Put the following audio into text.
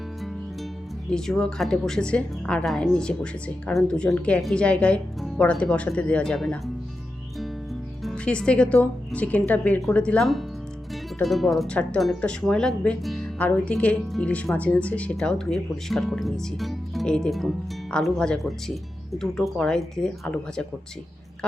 রিজুও খাটে বসেছে আর রায়ন নিচে বসেছে, কারণ দুজনকে একই জায়গায় পড়াতে বসাতে দেওয়া যাবে না। ফ্রিজ থেকে তো চিকেনটা বের করে দিলাম, ওটা তো বরফ ছাড়তে অনেকটা সময় লাগবে। আর ওইদিকে ইলিশ মাছ এনেছে, সেটাও ধুয়ে পরিষ্কার করে নিয়েছি। এই দেখুন আলু ভাজা করছি, দুটো কড়াই দিয়ে আলু ভাজা করছি।